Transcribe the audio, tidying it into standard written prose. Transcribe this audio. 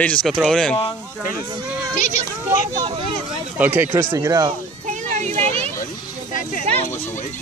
Just go throw it in. Okay, Christy, get out. Taylor, are you ready? Patrick.